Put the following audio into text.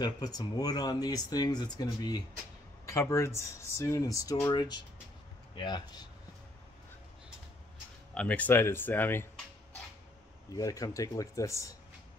Got to put some wood on these things. It's going to be cupboards soon and storage. Yeah. I'm excited, Sammy. You got to come take a look at this.